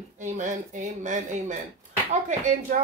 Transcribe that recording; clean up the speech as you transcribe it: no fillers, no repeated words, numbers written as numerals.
Amen, amen, amen. Okay, angel.